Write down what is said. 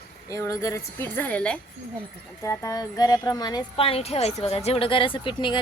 एवढं गऱ्याचं पीठ झालेलं आहे. तर आता गऱ्याप्रमाणेच पाणी ठेवायचं बघा, जेवढं गऱ्याचं पीठ निघाल.